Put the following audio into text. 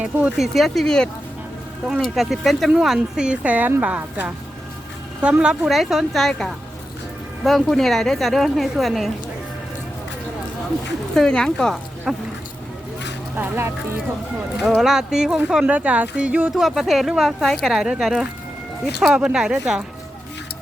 ผู้ที่เสียชีวิต ตรงนี้ก็สิเป็นจำนวน400,000 บาทจ้ะ สำหรับผู้ใดสนใจกะ เบิ่งผู้นี้ได้เด้อจ้ะเด้อในส่วนนี้ ซื้อหยังเกาะ ตาลาตีคงทน เออลาตีคงทนเด้อจ้ะสิอยู่ทั่วประเทศหรือว่าไซก็ได้เด้อจ้ะเด้อติดต่อเพิ่นได้เด้อจ้ะ